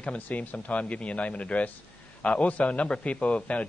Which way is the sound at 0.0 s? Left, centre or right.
Left.